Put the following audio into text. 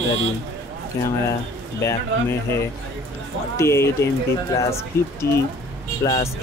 Camera back में है 48 MP plus 50 plus।